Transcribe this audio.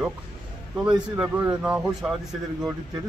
Yok. Dolayısıyla böyle nahoş hadiseleri gördükleri